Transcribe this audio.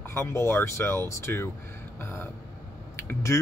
Humble ourselves to do